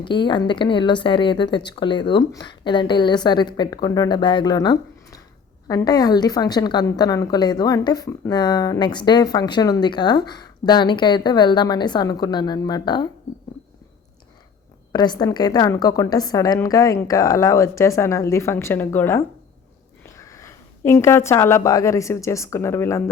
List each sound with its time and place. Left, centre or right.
0.0 s a woman's voice: centre
14.9 s a woman's voice: centre